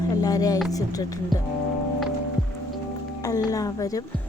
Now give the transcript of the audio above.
എല്ലാവരെയും അയച്ചിട്ടിട്ടുണ്ട്. എല്ലാവരും.